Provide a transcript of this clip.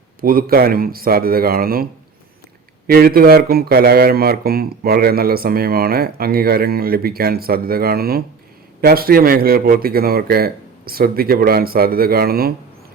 പുതുക്കാനും സാധ്യത കാണുന്നു. എഴുത്തുകാർക്കും കലാകാരന്മാർക്കും വളരെ നല്ല സമയമാണ്. അംഗീകാരങ്ങൾ ലഭിക്കാൻ സാധ്യത കാണുന്നു. രാഷ്ട്രീയ മേഖലയിൽ പ്രവർത്തിക്കുന്നവർക്ക് ശ്രദ്ധിക്കപ്പെടാൻ സാധ്യത കാണുന്നു.